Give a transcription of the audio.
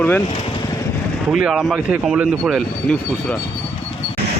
করবেন। হুগলি আরামবাগ থেকে কমলেন্দু পোড়েল, নিউজ পুরশুড়া।